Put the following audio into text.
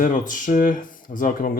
03 zaokrąglony.